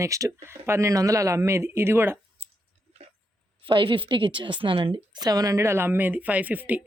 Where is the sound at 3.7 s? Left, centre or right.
Right.